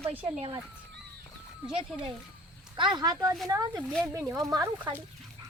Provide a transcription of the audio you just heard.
પૈસા લેવા જ છે. જે થઈ જાય. કાલ 7 વાગે ના આવે તો બે બેન એવા મારું ખાલી.